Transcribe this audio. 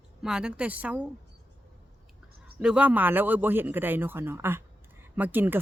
มาตั้งแต่เช้า หรือว่ามาแล้วเอ้ยบ่เห็นก็ได้เนาะค่ะเนาะอ่ะ มากินกา